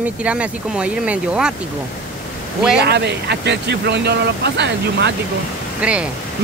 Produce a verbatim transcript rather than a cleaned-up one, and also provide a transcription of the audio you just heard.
Tirarme así como irme en neumático. Mira, ve, aquel chiflón yo no lo pasa en el neumático. ¿Cree?